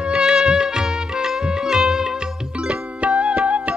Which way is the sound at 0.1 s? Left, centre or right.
Centre.